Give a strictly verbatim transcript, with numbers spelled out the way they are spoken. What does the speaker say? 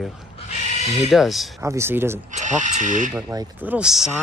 And he does. Obviously, he doesn't talk to you, but like little signs.